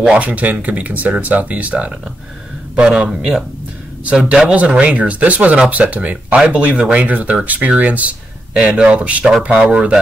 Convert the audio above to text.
Washington could be considered Southeast. I don't know. But, yeah. So Devils and Rangers, this was an upset to me. I believe the Rangers, with their experience and all their star power,